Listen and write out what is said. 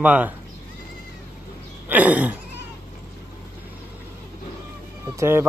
Mas. Ces.